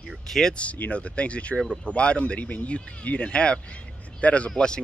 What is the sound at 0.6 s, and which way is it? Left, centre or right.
Speech, left.